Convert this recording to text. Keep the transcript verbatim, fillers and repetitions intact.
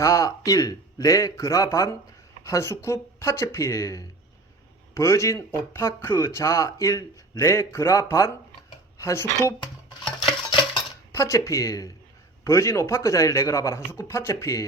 자일 레그라반 한 스쿱 파채필. 버진 오파크 자일 레그라반 한 스쿱 파채필. 버진 오파크 자일 레그라반 한 스쿱 파채필.